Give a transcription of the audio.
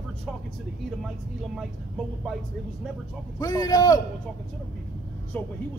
Talking to the Edomites, Elamites, Moabites. It was never talking to them people or talking to them people. So when he was